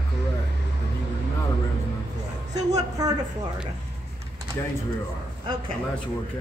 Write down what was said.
Correct, but he was not a resident of Florida. So what part of Florida? Gainesville. Okay. Alachua.